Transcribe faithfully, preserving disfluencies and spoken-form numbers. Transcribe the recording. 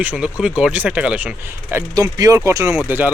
সুন্দর, খুবই গর্জিয়াস একটা কালেকশন, একদম পিওর কটনের মধ্যে। যারা।